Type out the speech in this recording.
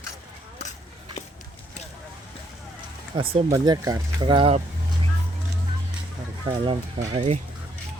อาส้มบรรยากาศครับ ร้านค้าร้านขาย